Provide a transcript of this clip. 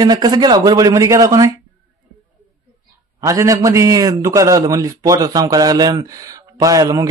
कसं गेला गडबडीमध्ये गेला का नाही? अचानक मध्ये दुखायला लागलं, म्हणली पोटात चमका लागलं आणि पायाला मग.